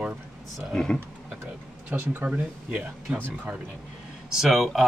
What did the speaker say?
It's like a calcium carbonate? Yeah, calcium carbonate. So.